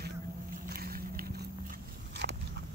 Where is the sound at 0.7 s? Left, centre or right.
Right.